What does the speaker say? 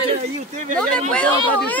No me puedo mover.